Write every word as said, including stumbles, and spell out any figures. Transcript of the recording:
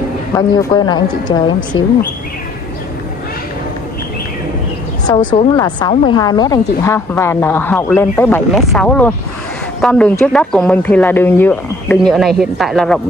Bao nhiêu quên rồi anh chị chờ em xíu nha. Sâu xuống là sáu mươi hai mét anh chị ha, và nở hậu lên tới bảy mét sáu luôn. Con đường trước đất của mình thì là đường nhựa, đường nhựa này hiện tại là rộng.